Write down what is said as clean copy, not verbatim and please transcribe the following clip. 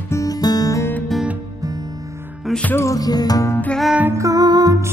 I'm sure we'll get back on.